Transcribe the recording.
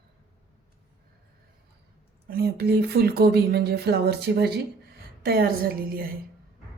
आणि आपली फुलकोबी म्हणजे फ्लावरची भाजी तयार झालेली आहे.